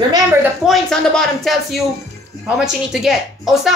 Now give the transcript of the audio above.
Remember, the points on the bottom tells you how much you need to get. Oh, stop!